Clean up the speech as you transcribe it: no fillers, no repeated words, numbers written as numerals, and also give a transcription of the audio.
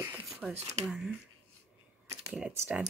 The first one. Okay, let's start.